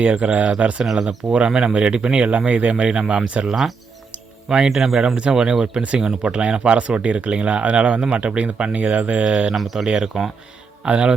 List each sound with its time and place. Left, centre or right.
0.0 s speech: right
3.5 s speech: centre
4.4 s speech: right
4.7 s speech: centre
4.9 s speech: right
9.2 s speech: right
9.6 s speech: centre
9.8 s speech: centre